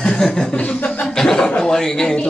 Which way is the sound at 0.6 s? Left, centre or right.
Left.